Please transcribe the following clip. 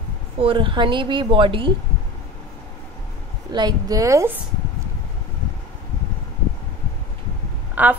For honeybee body like this.